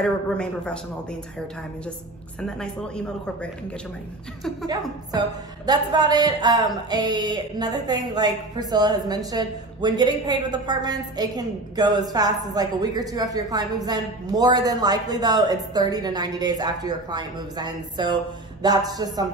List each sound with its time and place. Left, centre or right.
0.0 s speech: centre
2.4 s speech: centre
5.7 s speech: centre